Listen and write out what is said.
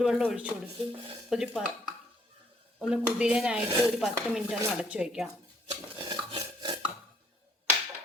വെള്ളം ഒഴിച്ചു കൊടുത്ത് ഒന്ന് കുതിരാനായിട്ട് ഒരു 10 മിനിറ്റ് ഒന്ന് അടച്ചു വയ്ക്കാം.